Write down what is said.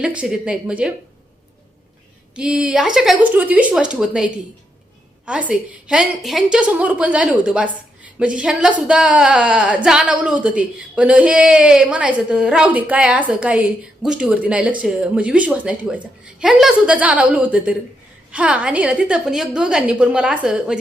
लक्ष देत नाहीत, म्हणजे की अशा काही गोष्टीवरती विश्वास ठेवत नाही ती. असे ह्यांच्या समोर पण झालं होतं बास, म्हणजे ह्यांना सुद्धा जाणवलं होतं ते, पण हे म्हणायचं तर राहू दे, काय असं काही गोष्टीवरती नाही लक्ष, म्हणजे विश्वास नाही ठेवायचा. ह्यांना सुद्धा जाणवलं होतं तर. हा, आणि ना तिथं पण एक दोघांनी पण मला असं म्हणजे.